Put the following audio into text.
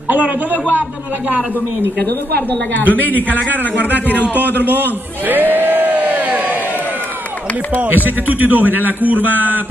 Allora, dove guardano la gara domenica? Dove guardano la gara? Domenica la gara la guardate in autodromo? Sì! E siete tutti dove? Nella curva